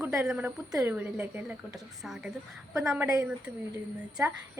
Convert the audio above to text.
കൂട്ടുകാർ, നമ്മുടെ പുത്തൊരു വീടിലേക്ക് എല്ലാ കൂട്ടർക്കും സ്വാഗതം. അപ്പോൾ നമ്മുടെ ഇന്നത്തെ വീട് എന്ന് വെച്ചാൽ